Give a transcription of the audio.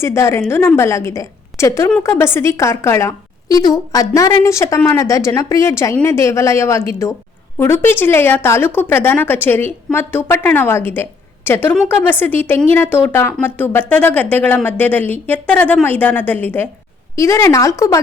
ನಿರ್ಮಿಸಿದ್ದಾರೆಂದು ನಂಬಲಾಗಿದೆ. ಚತುರ್ಮುಖ ಬಸದಿ ಕಾರ್ಕಳ. ಇದು 16ನೇ ಶತಮಾನದ ಜನಪ್ರಿಯ ಜೈನ ದೇವಾಲಯವಾಗಿದ್ದು, ಉಡುಪಿ ಜಿಲ್ಲೆಯ ತಾಲೂಕು ಪ್ರಧಾನ ಕಚೇರಿ ಮತ್ತು ಪಟ್ಟಣವಾಗಿದೆ. ಚತುರ್ಮುಖ ಬಸದಿ ತೆಂಗಿನ ತೋಟ ಮತ್ತು ಭತ್ತದ ಗದ್ದೆಗಳ ಮಧ್ಯದಲ್ಲಿ ಎತ್ತರದ ಮೈದಾನದಲ್ಲಿದೆ. ಇದರ ನಾಲ್ಕು.